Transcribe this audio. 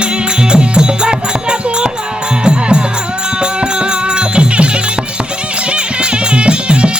சந்திரகூல.